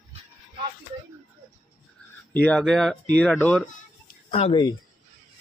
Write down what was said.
ये आ गया, ये रहा डोर आ गई।